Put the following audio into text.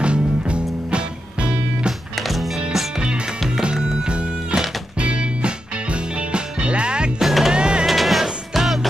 Like the last of